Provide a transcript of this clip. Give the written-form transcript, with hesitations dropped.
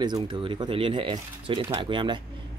Để dùng thử thì có thể liên hệ số điện thoại của em đây.